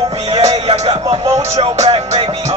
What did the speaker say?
VA, I got my mojo back, baby.